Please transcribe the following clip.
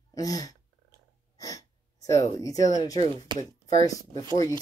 So you telling the truth, but first, before you